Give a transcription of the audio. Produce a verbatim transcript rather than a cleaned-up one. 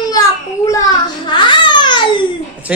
पूरा हाल। अच्छा।